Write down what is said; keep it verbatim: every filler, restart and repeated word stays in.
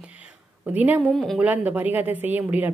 தினமும் உங்களால் இந்த பரிகாரத்தை செய்ய முடியல.